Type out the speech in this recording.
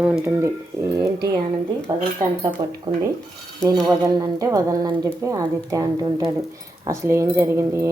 ఉంటుంది. ఏంటి ఆనంది వదలటానికా పట్టుకుంది, నేను వదలనంటే వదలనని చెప్పి ఆదిత్య అంటుంటాడు. అసలు ఏం జరిగింది?